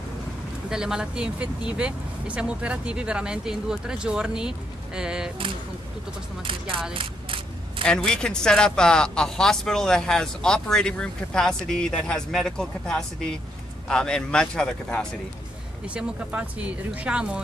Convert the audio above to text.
Delle malattie infettive e siamo operativi veramente in 2 o 3 giorni con tutto questo materiale. And we can set up a hospital that has operating room capacity, that has medical capacity, and much other capacity. E siamo capaci, riusciamo.